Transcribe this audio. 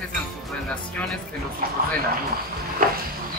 En sus relaciones que los hijos de la luz.